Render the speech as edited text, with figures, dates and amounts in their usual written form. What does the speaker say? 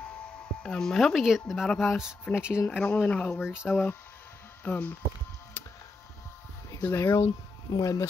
I hope we get the battle pass for next season. I don't really know how it works that well. Here's the Herald, where the best.